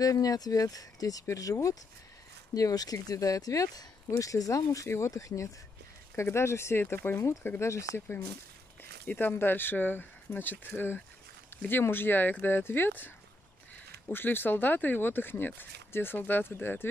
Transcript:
Дай мне ответ, где теперь живут девушки, где дай ответ, вышли замуж, и вот их нет. Когда же все это поймут, когда же все поймут? И там дальше, значит, где мужья их, дай ответ, ушли в солдаты, и вот их нет. Где солдаты, дай ответ.